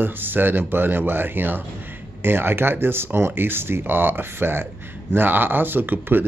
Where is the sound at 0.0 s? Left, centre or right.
Right.